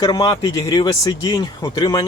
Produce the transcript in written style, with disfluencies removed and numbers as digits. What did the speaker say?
Керма, підігріви сидінь, утримання.